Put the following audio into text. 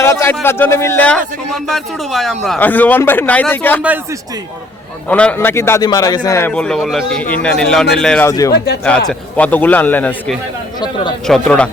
চার পাঁচ জনে মিললে। সোমান ভাইয়ের ছোট ভাই আমরা। সোমান ভাই নাই দেখা। সোমান ভাইয়ের সৃষ্টি। ওনার নাকি দাদি মারা গেছে, হ্যাঁ বললো বললো আর কি। ইন্না নিল্লাহ নিল্লাহ রাজিউন। আচ্ছা, কতগুলো আনলেন আজকে? 17টা।